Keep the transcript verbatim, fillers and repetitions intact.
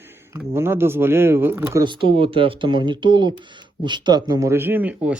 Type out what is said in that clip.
Вона дозволяє використовувати автомагнітолу у штатному режимі. Ось.